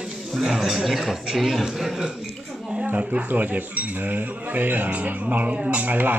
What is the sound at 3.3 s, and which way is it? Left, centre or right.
Speech, right.